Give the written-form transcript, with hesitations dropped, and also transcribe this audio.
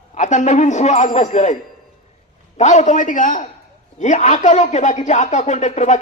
आता नवीन सीओ आज बसलेला आहे. काय होतं माहिती का? ही आका लोक आहे, बाकीचे आका कॉन्ट्रॅक्टर बाकी.